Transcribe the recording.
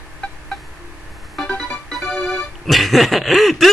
This